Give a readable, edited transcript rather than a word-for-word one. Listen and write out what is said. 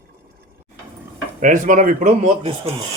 Friends, మనం ఇప్పుడు మూత తీసుకుందాం.